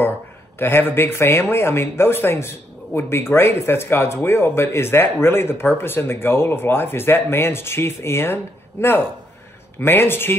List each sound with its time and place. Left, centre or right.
0.6 s speech: left